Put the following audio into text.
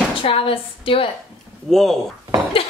Travis, do it. Whoa.